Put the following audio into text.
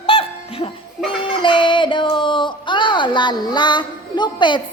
มีเลโดอ้อลันลา ลูกเป็ด